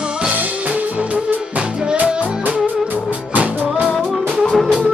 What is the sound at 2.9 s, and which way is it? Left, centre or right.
Music, right.